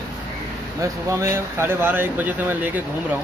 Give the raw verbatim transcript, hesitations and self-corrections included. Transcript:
मैं सुबह में साढ़े बारह एक बजे से मैं लेके घूम रहा हूँ।